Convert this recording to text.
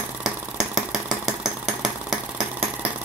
(no speech)